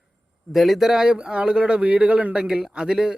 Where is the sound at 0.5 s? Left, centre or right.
Centre.